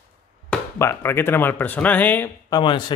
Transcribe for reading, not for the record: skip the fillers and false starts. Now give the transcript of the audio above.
Vale, por aquí tenemos al personaje. Vamos a enseñar.